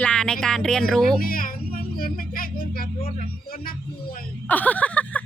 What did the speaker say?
ลาในการเรียนรู้ เนี่ยมันเหมือนไม่ใช่คนขับรถอะเหมือนนักมวย